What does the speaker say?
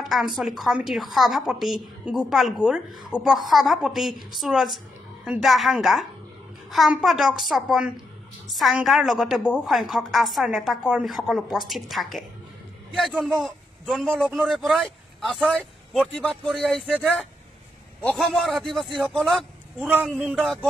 আঞ্চলিক সমিতিৰ সভাপতি গোপাল গুৰ, উপ সভাপতি সুৰজ দাহাংগা, সম্পাদক স্বপন চাংগাৰ লগতে বহু সংখ্যক আছাৰ নেতা কৰ্মীসকল উপস্থিত থাকে। জন্ম লগ্নৰে পৰাই আছাই প্ৰতিবাদ কৰি আহিছে যে অসমৰ আদিবাসীসকলক ওৰাং, মুণ্ডা।